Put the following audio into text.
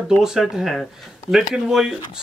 दो सेट हैं, लेकिन वो।